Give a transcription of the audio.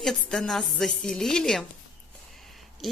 Наконец-то нас заселили.